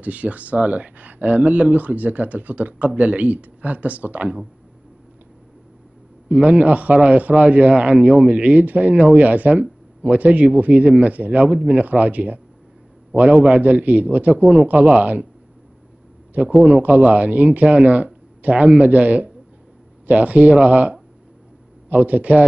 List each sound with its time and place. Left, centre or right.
0.0 s speech: right
6.3 s a man's voice: right
6.6 s speech: right
16.3 s a man's voice: right